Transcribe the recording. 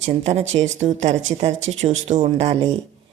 చింతన చేస్తూ తరచి తరచి చూస్తూ ఉండాలి.